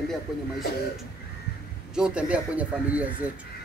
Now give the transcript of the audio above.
Tembea kwenye maisha yetu, njoo tembea kwenye familia zetu.